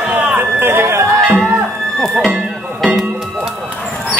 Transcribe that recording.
絶対決めよう。